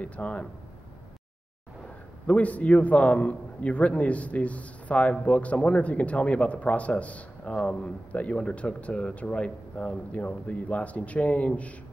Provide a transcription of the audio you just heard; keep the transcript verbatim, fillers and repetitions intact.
Time. Luis, you've, um, you've written these, these five books. I'm wondering if you can tell me about the process um, that you undertook to, to write, um, you know, The Lasting Change,